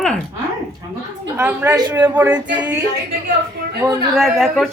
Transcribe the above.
আমরা শুয়ে পড়েছি বন্ধুরা, দেখো।